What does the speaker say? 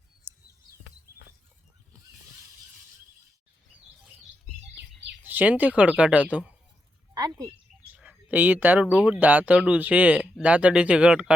શેનથી ખડ કાઢાતું? આનથી. તો એ તારું ડોહું દાંતરડું છે, દાંતરડીથી ખડ.